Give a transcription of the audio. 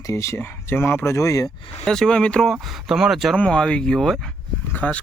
છે. જેમાં આપણે જોઈએ એ સિવાય મિત્રો, તમારો ચરમો આવી ગયો હોય ખાસ.